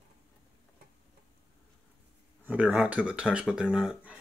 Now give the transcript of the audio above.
They're hot to the touch, but they're not